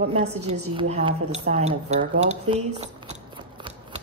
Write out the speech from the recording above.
What messages do you have for the sign of Virgo, please?